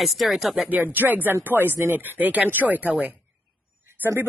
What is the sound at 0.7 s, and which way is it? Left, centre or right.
A woman's voice, right.